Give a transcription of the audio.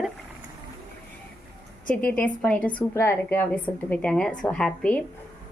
சித்தி டேஸ்ட் பண்ணிவிட்டு சூப்பராக இருக்குது அப்படின்னு சொல்லிட்டு போயிட்டாங்க. So happy.